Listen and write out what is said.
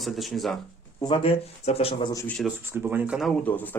Serdecznie za uwagę. Zapraszam Was oczywiście do subskrybowania kanału, do zostawienia.